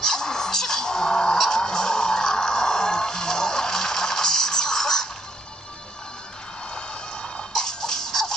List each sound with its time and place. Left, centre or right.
0.0 s music: centre
6.7 s music: left